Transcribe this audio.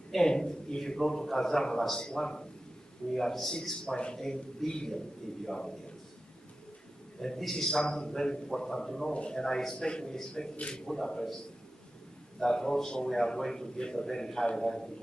And if you go to Kazan last one, we are 6.8 billion TV audience. And this is something very important to know. And we expect here in Budapest that also we are going to get a very high ranking.